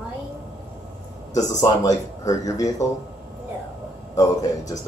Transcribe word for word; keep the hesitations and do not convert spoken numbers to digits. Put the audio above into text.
Does the slime, like, hurt your vehicle? No. Oh, okay. It just